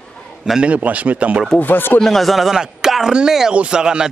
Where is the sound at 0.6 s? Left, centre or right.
Right.